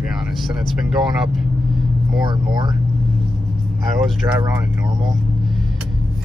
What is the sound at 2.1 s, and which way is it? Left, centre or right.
Speech, centre.